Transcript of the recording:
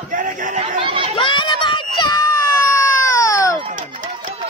मारो।